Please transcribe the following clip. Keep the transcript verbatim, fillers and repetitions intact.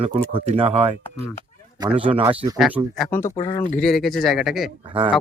কোনো ক্ষতি না হয়। হুম। মানুষজন আসছে কোন সময়- এখন তো প্রশাসন ঘিরে রেখেছে জায়গাটাকে। হ্যাঁ।